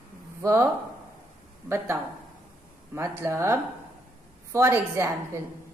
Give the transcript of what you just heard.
व बताओ। मतलब फॉर एग्जाम्पल।